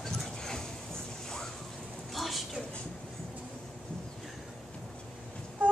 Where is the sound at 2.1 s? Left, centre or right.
Centre.